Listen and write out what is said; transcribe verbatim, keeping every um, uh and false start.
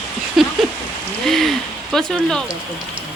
প্রচুর লোক।